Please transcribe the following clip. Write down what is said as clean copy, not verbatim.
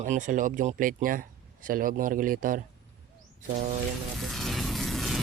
Ano sa loob yung plate niya, sa loob ng regulator. So yan mga pre.